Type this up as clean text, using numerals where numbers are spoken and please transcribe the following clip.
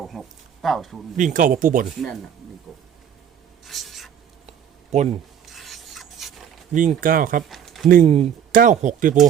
6 9 0 วิ่งเก้าบ่ปูบน แม่นน่ะนี่ก็ บน วิ่ง9ครับ196ที่ปู